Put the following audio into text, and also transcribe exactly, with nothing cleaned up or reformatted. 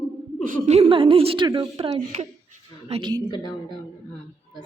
We managed to do prank again. ఇంకా down down.